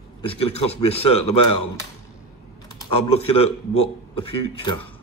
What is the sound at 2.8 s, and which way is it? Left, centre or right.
A man's voice, centre.